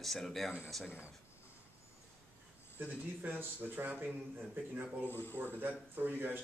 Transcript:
To settle down in that second half. Did the defense, the trapping and picking up all over the court, did that throw you guys